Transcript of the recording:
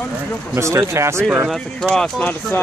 Mr. Casper. That's a cross, not a sign.